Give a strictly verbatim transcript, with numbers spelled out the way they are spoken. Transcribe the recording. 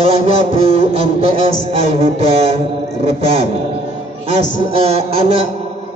Sekolahnya di M T S Al-Huda Reban. As, eh, anak.